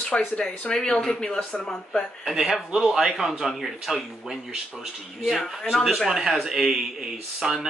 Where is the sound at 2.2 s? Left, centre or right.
Centre.